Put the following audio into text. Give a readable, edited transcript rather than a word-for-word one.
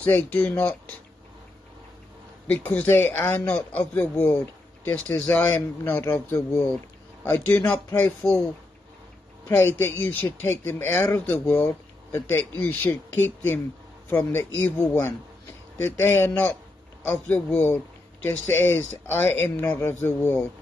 They are not of the world, just as I am not of the world. I do not pray that you should take them out of the world, but that you should keep them from the evil one. That they are not of the world, just as I am not of the world.